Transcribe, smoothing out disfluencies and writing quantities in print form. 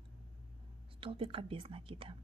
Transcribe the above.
столбика без накида.